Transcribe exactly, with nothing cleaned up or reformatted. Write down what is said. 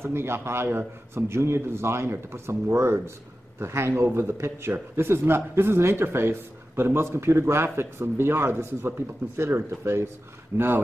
Thing that you hire some junior designer to put some words to hang over the picture. This is not, this is an interface, but in most computer graphics and V R, this is what people consider interface. No.